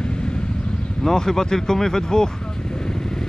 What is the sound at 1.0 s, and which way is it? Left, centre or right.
Speech, centre.